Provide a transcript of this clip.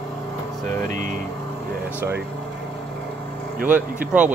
30, yeah, so you could probably